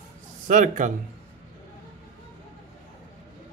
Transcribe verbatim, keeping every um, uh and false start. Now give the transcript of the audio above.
Circle.